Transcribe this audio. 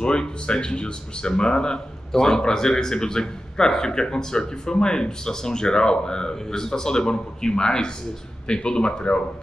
8, 7 dias por semana. Então, será um prazer recebê-los aqui. Claro que o que aconteceu aqui foi uma ilustração geral, né? A apresentação demora um pouquinho mais, tem todo o material.